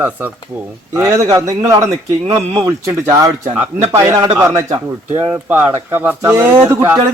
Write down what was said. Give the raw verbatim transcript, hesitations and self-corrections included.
കസർപ്പും. ഏത് നിങ്ങൾ അവിടെ നിക്കി, നിങ്ങളമ്മ വിളിച്ചിട്ടുണ്ട് ചായ കുടിച്ചാൻ. ഇന്നെ പയ്യനങ്ങോട്ട് പറഞ്ഞാ. കുട്ടികൾ ഇപ്പൊ അടക്ക പറിച്ചാ. ഏത് കുട്ടികളെ?